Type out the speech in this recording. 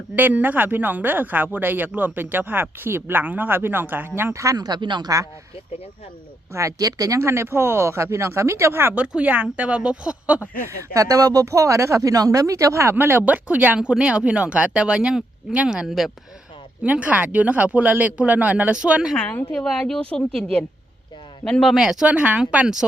เด่นนะคะพี่น้องเด้อค่ะ ผู้ใดอยากร่วมเป็นเจ้าภาพขีบหลังเนาะค่ะพี่น้องค่ะยังท่านค่ะพี่น้องค่ะ จ้าเก็ดก็ยังทันลูก ค่ะเจ็ดก็ยังทันได้พ่อค่ะ พี่น้องค่ะมีเจ้าภาพเบิดคุยางแต่ว่าบ่พอ ค่ะ แต่ว่าบ่พอเด้อค่ะ พี่น้องเด้อมีเจ้าภาพมาแล้วเบิดคุยางคุแนวพี่น้องค่ะ แต่ว่ายังอันแบบ ยังขาดอยู่นะคะผู้ละเล็กผู้ละน้อยนั่นละส่วนหางที่ว่าอยู่ซุ่มกินเย็น จ้า แม่นบ่แม่ส่วนหางปั้นส